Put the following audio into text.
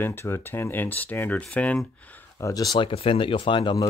Into a 10-inch standard fin, just like a fin that you'll find on most.